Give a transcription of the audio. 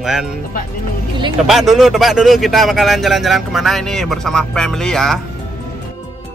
Tebak dulu. Tebak dulu kita bakalan jalan-jalan kemana ini bersama family ya.